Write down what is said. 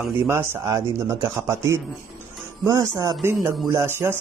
Panglima sa anim na magkakapatid. Masasabing nagmula siya.